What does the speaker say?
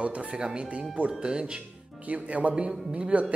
Outra ferramenta importante que é uma biblioteca.